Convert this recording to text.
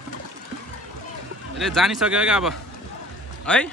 यसले जानिसक्यो क्या अब है।